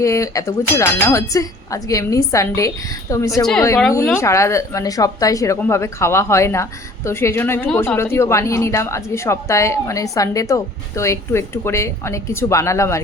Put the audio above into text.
এত কিছু রান্না হচ্ছে আজকে, এমনি সানডে তো মিস্টার বড় এমনি সারা মানে সপ্তাহে সেরকমভাবে খাওয়া হয় না, তো সেই জন্য একটু কচুলতিও বানিয়ে নিলাম আজকে সপ্তাহে, মানে সানডে তো তো একটু একটু করে অনেক কিছু বানালাম আর।